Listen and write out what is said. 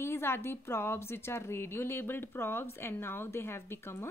These are the probes which are radiolabeled probes, and now they have become a